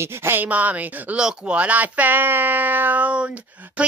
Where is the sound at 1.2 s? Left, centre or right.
Centre.